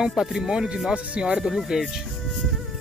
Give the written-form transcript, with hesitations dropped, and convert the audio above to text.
Patrimônio de Nossa Senhora do Rio Verde.